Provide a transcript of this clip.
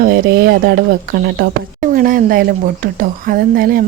വരെ അതവിടെ വെക്കണം കേട്ടോ. പച്ച വീണാൽ എന്തായാലും പൊട്ടും കേട്ടോ. അതെന്തായാലും.